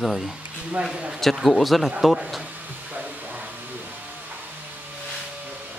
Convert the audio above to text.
Rồi, chất gỗ rất là tốt.